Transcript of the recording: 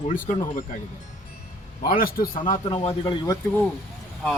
ಉಳಿಸ್ಕೊಂಡು ಹೋಗಬೇಕಾಗಿದೆ. ಭಾಳಷ್ಟು ಸನಾತನವಾದಿಗಳು ಇವತ್ತಿಗೂ.